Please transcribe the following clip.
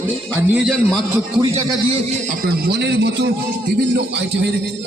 আর নিয়ে যান মাত্র 20 টাকা দিয়ে আপনার মনের মতো বিভিন্ন আইটেমের।